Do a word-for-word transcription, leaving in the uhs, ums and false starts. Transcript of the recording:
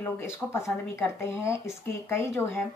लोग इसको पसंद भी करते हैं। इसकी कई जो है।